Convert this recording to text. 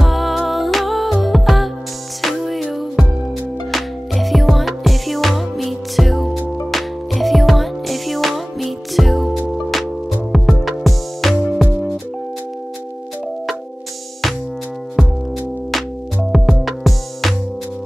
All up to you. If you want me to. If you want me to.